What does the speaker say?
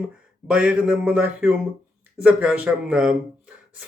Bayernem Monachium. Zapraszam na